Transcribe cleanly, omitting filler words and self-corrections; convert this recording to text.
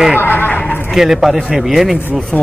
Que le parece bien, incluso.